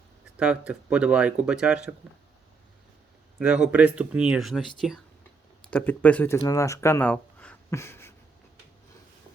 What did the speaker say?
Ставте вподобайку батярчику за його приступ ніжності. Та підписуйтесь на наш канал.